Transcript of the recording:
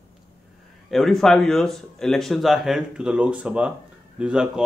Every 5 years, elections are held to the Lok Sabha. These are